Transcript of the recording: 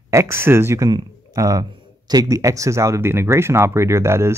X's, you can take the x's out of the integration operator, that is.